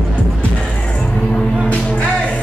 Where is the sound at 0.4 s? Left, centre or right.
Left.